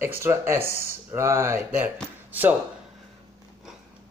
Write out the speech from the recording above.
Extra S right there. So.